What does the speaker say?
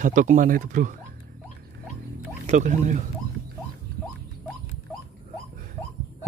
Jatuh kemana itu bro? Jatuh ke sana yuk.